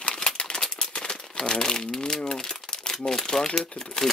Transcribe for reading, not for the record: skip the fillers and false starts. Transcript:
I have a new small project.